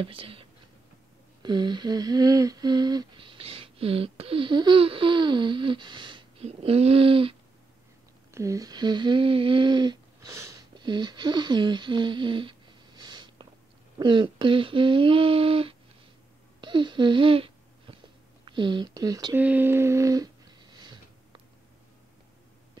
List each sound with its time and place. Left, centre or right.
0.0 s speech: right
1.4 s humming: centre
16.6 s babbling: centre
18.4 s a sound: centre